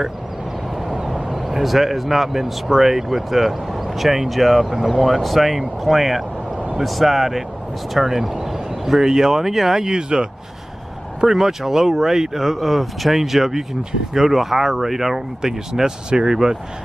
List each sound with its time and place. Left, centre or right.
1.3 s speech: centre
6.5 s a sound: right
6.8 s speech: centre
11.3 s speech: centre